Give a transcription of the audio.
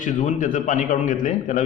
शिजवून त्याचं पाणी काढून घेतले. त्याला.